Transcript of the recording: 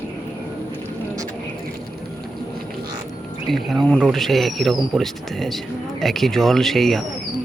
এখানেও মোটামুটি সেই একই রকম পরিস্থিতি হয়েছে, একই জল সেই।